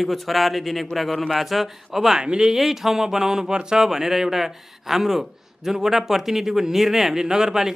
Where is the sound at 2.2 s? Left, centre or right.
Right.